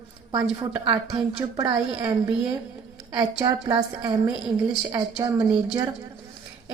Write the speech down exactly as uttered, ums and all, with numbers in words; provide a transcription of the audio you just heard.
پنج فٹ اٹھ انچ، پڑھائی M B A H R plus M A English, H R manager.